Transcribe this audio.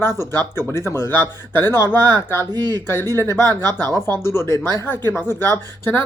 ล่าสุดครับจบมาที่เสมอครับแต่แน่นอนว่าการที่กายารี่เล่นในบ้านครับถามว่าฟอร์มดูโดดเด่นไหม5เกมหลังสุดครับชนะ